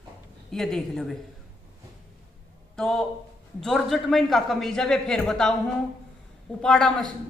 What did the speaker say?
ये देख लो बे। तो जॉर्जेट में इनका कमीज है बे, फिर बताऊं हूँ, उपाड़ा में।